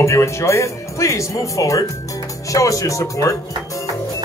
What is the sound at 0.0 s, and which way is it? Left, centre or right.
Speech, left.